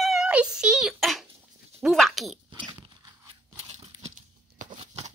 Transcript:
I see you. Move, Rocky.